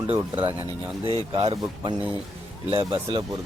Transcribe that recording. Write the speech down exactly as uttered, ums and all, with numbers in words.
கொண்டு விட்டுறாங்க. நீங்கள் வந்து கார் புக் பண்ணி இல்லை பஸ்ஸில் போகிறது.